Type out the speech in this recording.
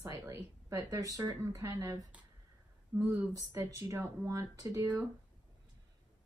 Slightly, but there's certain kind of moves that you don't want to do.